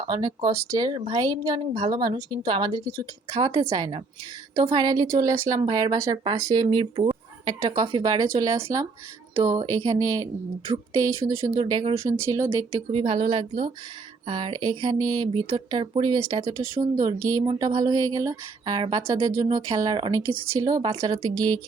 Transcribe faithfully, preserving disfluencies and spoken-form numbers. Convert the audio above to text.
অনেক কষ্টের। ভাই এমনি অনেক ভালো মানুষ, কিন্তু আমাদের কিছু খাওয়াতে চায় না। তো ফাইনালি চলে আসলাম ভাইয়ের বাসার পাশে মিরপুর একটা কফি বারে চলে আসলাম। তো এখানে ঢুকতেই সুন্দর সুন্দর ডেকোরেশন ছিল, দেখতে খুবই ভালো লাগলো। আর এখানে ভিতরটার পরিবেশটা এতটা সুন্দর, গিয়ে মনটা ভালো হয়ে গেল। আর বাচ্চাদের জন্য খেলার অনেক কিছু ছিল, বাচ্চারা তো গিয়ে।